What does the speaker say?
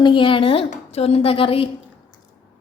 ാണ്. ചോറിനെന്താ കറി?